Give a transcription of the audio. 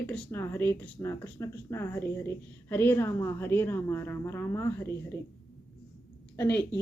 Krishna Hare Krishna Krishna Krishna Hare Hare, Hare Rama Hare Rama Rama Rama Hare Hare అనే ఈ.